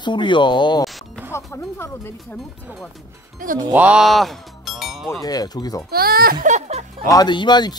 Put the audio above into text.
소리야. 누가 가능사로 내리 잘못 찍어가지고. 그러니까 와. 예, 저기서. 아, 근데 이만희.